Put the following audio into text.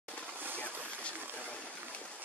Ya, pero es que se me traba el.